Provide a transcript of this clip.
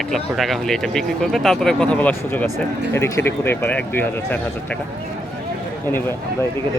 1 লক্ষ টাকা হলে এটা বিক্রি করবে। তারপরে কথা বলার সুযোগ আছে, এদিক সেদিক হতে পারে 1-2 হাজার, 4,000 টাকা। এনিওয়ে, আমরা এদিকে।